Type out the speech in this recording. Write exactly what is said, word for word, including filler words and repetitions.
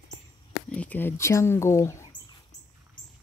Like a jungle.